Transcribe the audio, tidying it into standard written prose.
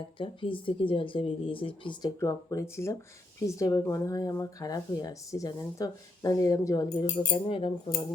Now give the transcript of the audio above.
একটা ফ্রিজ থেকে জলটা বেরিয়েছে। ফ্রিজটা একটু অফ করেছিলাম, ফ্রিজটা এবার মনে হয় আমার খারাপ হয়ে আসছে জানেন তো, নাহলে এরম জল বেরোবো কেন? এরম কোনো।